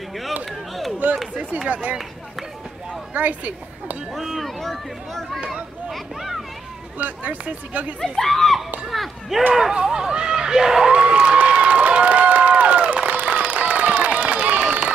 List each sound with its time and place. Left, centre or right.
0.9 s chop: right
1.7 s speech: right
3.2 s speech: right
4.2 s speech: centre
4.6 s speech: centre
5.5 s a sound: centre
7.0 s speech: right
8.2 s speech: centre
9.6 s speech: centre
10.9 s a sound: right